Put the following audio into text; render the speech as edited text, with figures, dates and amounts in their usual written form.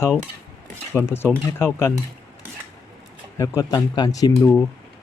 ส่วนผสมให้เข้ากัน แล้วก็ทำการชิมดู